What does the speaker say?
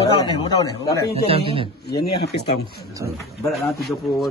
Tahu ni, mau tahu ni. Tapi macam ni, yang ni hampir setahun. Berat dalam 30.